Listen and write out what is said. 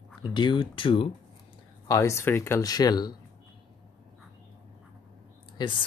Due to a spherical shell.